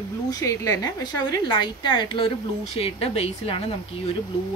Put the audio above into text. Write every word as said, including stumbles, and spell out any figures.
Blue ഷെയ്ഡിൽ തന്നെ, പക്ഷെ ഒരു ലൈറ്റ് ആയിട്ടുള്ള ഒരു ബ്ലൂ ഷെയ്ഡിന്റെ ബേസിലാണ് നമുക്ക് ഈ ഒരു ബ്ലൂ.